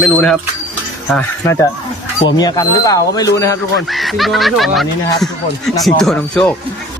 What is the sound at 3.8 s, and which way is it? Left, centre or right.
Speech, centre.